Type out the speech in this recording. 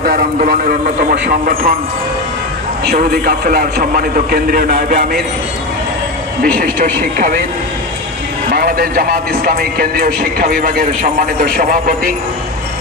আন্দোলনের অন্যতম সংগঠন শহীদি কাফেলার সম্মানিত কেন্দ্রীয় নায়েবে আমির, বিশিষ্ট শিক্ষাবিদ, বাংলাদেশ জামায়াতে ইসলামী কেন্দ্রীয় শিক্ষা বিভাগের সম্মানিত সভাপতি।